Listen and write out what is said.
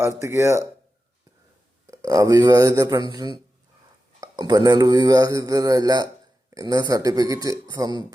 വാർദ്ധക്യ അവിവാഹിത പെൻഷൻ, പുനർവിവാഹിതരല്ല എന്ന സർട്ടിഫിക്കറ്റ്.